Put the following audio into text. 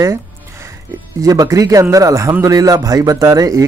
ये बकरी के अंदर अल्हम्दुलिल्लाह भाई बता रहे।